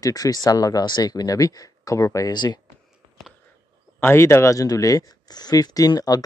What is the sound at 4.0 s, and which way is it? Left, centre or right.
Speech, left.